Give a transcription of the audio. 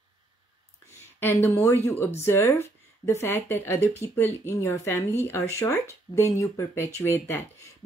And the more you observe the fact that other people in your family are short, then you perpetuate that.